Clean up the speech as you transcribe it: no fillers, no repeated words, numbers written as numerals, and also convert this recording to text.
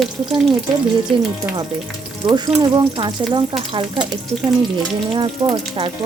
একটুখানি এতে ভেজে নিতে হবে। রসুন এবং কাঁচা লঙ্কা হালকা একটুখানি ভেজে নেওয়ার পর তারপর।